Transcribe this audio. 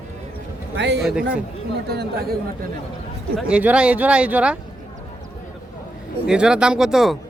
ভাই। এই দেখছেন। এই জোড়া, এই জোড়া, এই জোড়া, এই জোড়ার দাম কত?